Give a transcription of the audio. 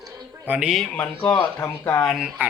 ตอนนี้มันก็ทำการอัด